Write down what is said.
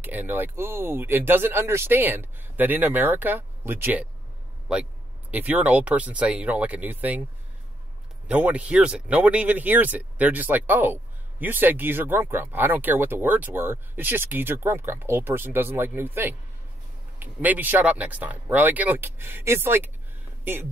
And they're like, ooh, and doesn't understand that in America, legit, like, if you're an old person saying you don't like a new thing, no one hears it. No one even hears it. They're just like, oh, you said Geezer Grump Grump. I don't care what the words were. It's just Geezer Grump Grump. Old person doesn't like new thing. Maybe shut up next time. Right? Like, it's like,